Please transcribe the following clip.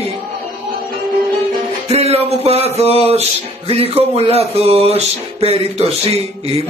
Τρελό μου πάθος, γλυκό μου λάθος, περίπτωση.